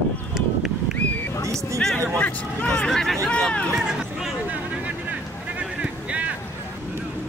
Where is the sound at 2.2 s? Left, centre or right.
Centre.